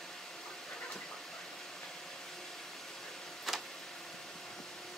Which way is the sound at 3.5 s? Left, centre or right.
Centre.